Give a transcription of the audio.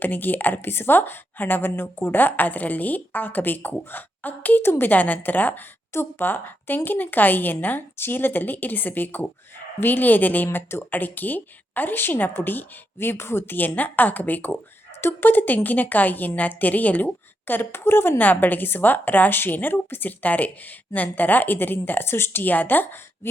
ಅಯ್ಯಪ್ಪನಿಗೆ ಅರ್ಪಿಸುವ ಹಣವನ್ನು ಕೂಡ ಅದರಲ್ಲಿ ಹಾಕಬೇಕು. ಅಕ್ಕಿ ತುಂಬಿದ ನಂತರ ತುಪ್ಪ, ತೆಂಗಿನಕಾಯಿಯನ್ನು ಚೀಲದಲ್ಲಿ ಇರಿಸಬೇಕು. ವೀಳ್ಯದೆಲೆ ಮತ್ತು ಅಡಿಕೆ, ಅರಿಶಿನ ಪುಡಿ, ವಿಭೂತಿಯನ್ನು ಹಾಕಬೇಕು. ತುಪ್ಪದ ತೆಂಗಿನಕಾಯಿಯನ್ನು ತೆರೆಯಲು ಕರ್ಪೂರವನ್ನು ಬೆಳಗಿಸುವ ರಾಶಿಯನ್ನು ರೂಪಿಸಿರ್ತಾರೆ. ನಂತರ ಇದರಿಂದ ಸೃಷ್ಟಿಯಾದ.